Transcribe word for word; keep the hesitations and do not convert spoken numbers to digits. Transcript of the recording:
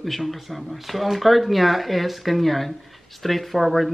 Na siyang kasama. So, ang card niya is ganyan. Straightforward.